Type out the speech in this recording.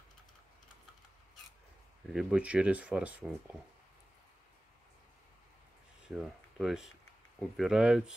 Либо через форсунку. Все. То есть убираются.